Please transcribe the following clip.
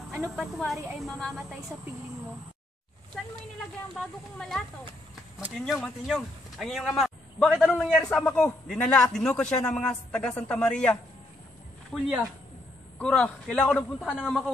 Ano pa't wari ay mamamatay sa piling mo? Saan mo inilagay ang bago kong malato? Mang Tinyong, Mang Tinyong, ang iyong ama. Bakit anong nangyari sa ama ko? Dinala at dinukot siya ng mga taga Santa Maria. Julia, Cora, kailangan ko nang puntahan ang ama ko.